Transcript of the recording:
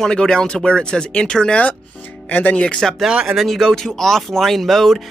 Want to go down to where it says internet, and then you accept that, and then you go to offline mode.